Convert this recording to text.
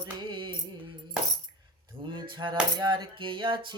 রে, তুমি ছাড়া আর কে আছে?